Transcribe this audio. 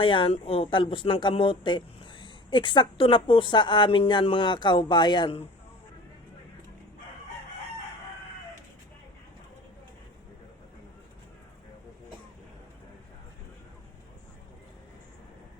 Yan o talbos ng kamote. Eksakto na po sa amin yan, mga kaubayan.